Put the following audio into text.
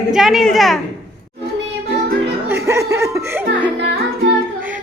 যা নীল যা।